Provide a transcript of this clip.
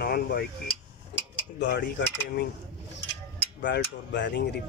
भाई की गाड़ी का टाइमिंग बेल्ट और बैरिंग।